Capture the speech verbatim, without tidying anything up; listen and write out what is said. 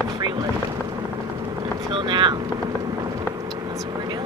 Freewood until now. That's what we're doing.